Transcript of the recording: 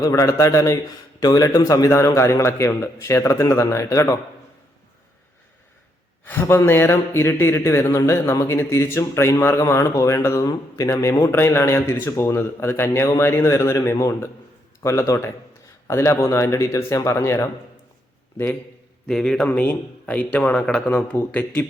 ഇവിടെ അടുത്തായിട്ട് തന്നെ ടോയ്ലറ്റും സംവിധാനവും കാര്യങ്ങളൊക്കെ ഉണ്ട് ക്ഷേത്രത്തിന്റെ തന്നെ ആയിട്ട് കേട്ടോ. അപ്പം നേരം ഇരുട്ടി ഇരുട്ടി വരുന്നുണ്ട്. നമുക്കിനി തിരിച്ചും ട്രെയിൻ മാർഗമാണ് പോവേണ്ടതെന്നും പിന്നെ മെമു ട്രെയിനിലാണ് ഞാൻ തിരിച്ചു പോകുന്നത്. അത് കന്യാകുമാരിയിൽ നിന്ന് വരുന്നൊരു മെമു ഉണ്ട് കൊല്ലത്തോട്ടെ, അതിലാണ് പോകുന്നത്. അതിന്റെ ഡീറ്റെയിൽസ് ഞാൻ പറഞ്ഞുതരാം. ദേവിയുടെ മെയിൻ ഐറ്റമാണ് കിടക്കുന്ന പൂ, തെറ്റി.